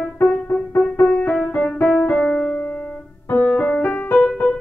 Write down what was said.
(no speech)